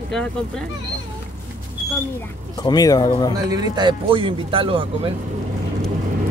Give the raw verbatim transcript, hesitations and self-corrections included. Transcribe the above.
¿Qué vas a comprar? Comida. Comida vas a comprar. Una librita de pollo, invitarlos a comer.